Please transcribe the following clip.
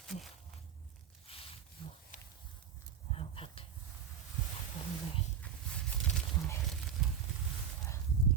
นี่ งามคัก